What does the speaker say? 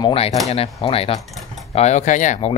Mẫu này thôi nha anh em, mẫu này thôi. Rồi ok nha. Một.